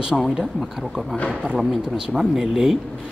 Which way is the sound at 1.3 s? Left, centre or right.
Centre.